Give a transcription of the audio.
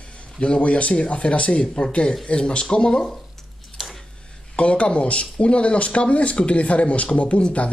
Yo lo voy a hacer así porque es más cómodo. Colocamos uno de los cables que utilizaremos como punta.